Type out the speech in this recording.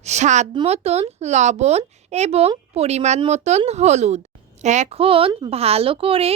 স্বাদ মতন লবণ এবং পরিমাণ মতন হলুদ। এখন ভালো করে।